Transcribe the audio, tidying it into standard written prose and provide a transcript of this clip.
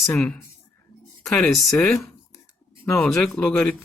X'in karesi ne olacak? Logaritma.